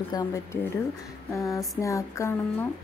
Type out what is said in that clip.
കൊടുക്കാൻ പറ്റിയൊരു സ്നാക്കാണെന്നോ.